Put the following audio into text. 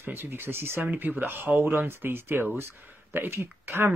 Experience with you, because I see so many people that hold on to these deals that if you can.